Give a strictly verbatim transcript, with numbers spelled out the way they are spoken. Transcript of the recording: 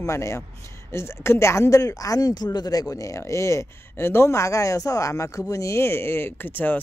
해요. 근데 안들 안 블루 드래곤이에요. 예. 너무 아가여서 아마 그분이, 예, 그저.